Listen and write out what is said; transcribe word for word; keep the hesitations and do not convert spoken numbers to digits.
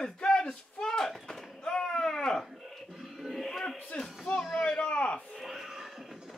He's got his foot! Ah! Rips his foot right off!